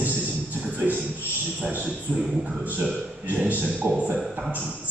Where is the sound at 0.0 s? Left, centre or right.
Right.